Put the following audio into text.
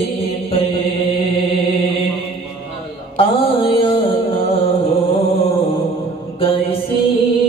पर आया ना होगा इसी।